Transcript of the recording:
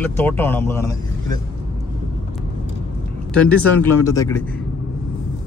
തോട്ടമാണ് നമ്മൾ കാണുന്നത്. ഇത് 27 കിലോമീറ്റർ തേക്കടി.